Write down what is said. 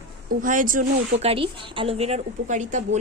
উভয়ের জন্য উপকারী। অ্যালোভেরার উপকারিতা।